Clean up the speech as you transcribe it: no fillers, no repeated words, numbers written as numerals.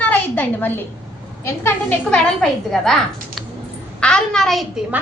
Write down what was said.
అయిద్దండి మళ్ళీ, ఎందుకంటే నెక్కు వెడల్పు అయిద్ది కదా, 6.5 అయిద్ది.